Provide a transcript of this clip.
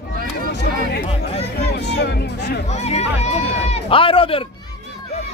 Hai, Robert!